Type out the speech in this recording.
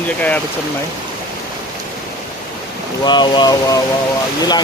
म्हणजे काय अडचण नाही. वा वा वा वा वा. येईल.